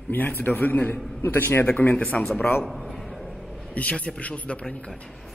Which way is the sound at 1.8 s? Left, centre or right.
Left.